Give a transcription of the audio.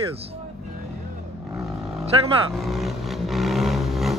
Check them out.